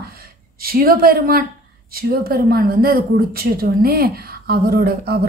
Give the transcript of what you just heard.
சிவபெருமான் வந்து அதை குடிச்சிட்டோடனே அவர்.